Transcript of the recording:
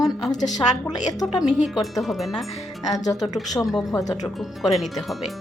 হচ্ছে শাকগুলো এতটা মিহি করতে হবে না, যতটুকু সম্ভব হয় ততটুকু করে নিতে হবে।